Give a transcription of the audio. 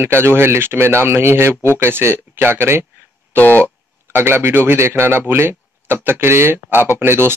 जिनका जो है लिस्ट में नाम नहीं है वो कैसे क्या करें। तो अगला वीडियो भी देखना ना भूलें। तब तक के लिए आप अपने दोस्त।